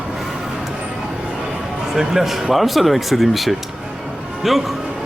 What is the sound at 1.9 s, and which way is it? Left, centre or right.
Speech, centre.